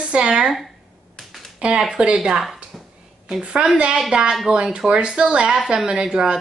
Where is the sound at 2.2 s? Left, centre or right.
Centre.